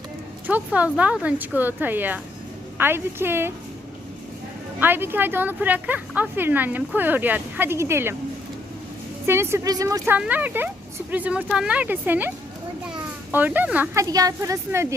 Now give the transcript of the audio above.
Çok fazla aldın çikolatayı. Aybüke. Aybüke hadi onu bırak. Heh, aferin annem, koy oraya hadi. Hadi gidelim. Senin sürpriz yumurtan nerede? Sürpriz yumurtan nerede senin? Orada. Orada mı? Hadi gel parasını ödeyelim.